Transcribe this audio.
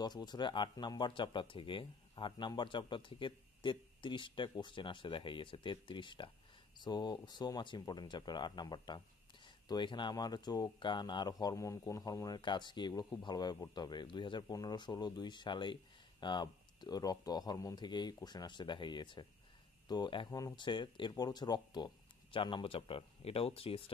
10 বছরে 8 number chapter থেকে, 8 number chapter থেকে 33টা কোশ্চেন আসতে দেখা গিয়েছে, 33টা। So much important chapter 8 নাম্বারটা। তো এখানে আমার চোখ, কান আর হরমোন, কোন হরমোনের কাজ কি, এগুলো খুব ভালোভাবে পড়তে হবে। 2015-16 দুই সালেই রক্ত হরমোন থেকেই কোশ্চেন আসতে দেখা গিয়েছে। তো এখন হচ্ছে এরপর হচ্ছে রক্ত, 4 নম্বর চ্যাপ্টার, এটাও 3 স্টার।